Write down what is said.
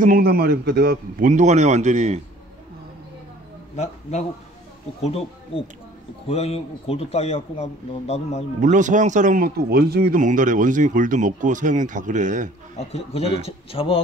먹는단 말이야. 그러니까 내가 몬도가네 완전히. 나고 고도 고양이 골도 따위 갖고 나도 많이 먹. 물론 서양 사람은 또 원숭이도 먹는다래. 원숭이 골도 먹고 서양인 다 그래. 아, 그 자리 잡아.